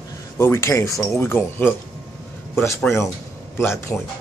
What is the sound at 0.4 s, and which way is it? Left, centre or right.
Speech, left.